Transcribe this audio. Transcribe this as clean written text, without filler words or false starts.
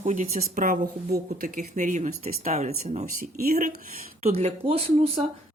Знаходяться з правого боку таких нерівностей, ставляться на осі y, то для косинуса.